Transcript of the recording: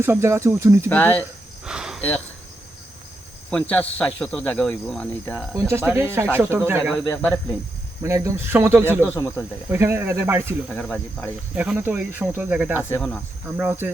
সব জায়গা আছে উঁচু নিচু, প্রায় 50-60 শতক জায়গা হইব, মানে এটা 50 থেকে 60 শতক জায়গা। হইব, একবারে প্লেন, মানে একদম সমতল ছিল। একদম সমতল জায়গা। ওইখানে রাজার বাড়ি ছিল। রাজার বাড়ি আছে। এখনো তো ওই সমতল জায়গাটা আছে, এখনো আছে। আমরা হচ্ছে।